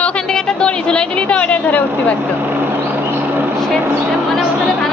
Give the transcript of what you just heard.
ওখান থেকে একটা দড়ি ঝুলাই দিলি তো ওটা ধরে উঠতে পারতো। সে সিস্টেম মানে ওখানে।